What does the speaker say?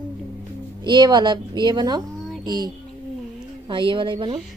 ये वाला ये बनाओ, ई, हाँ ये वाला ही बनाओ।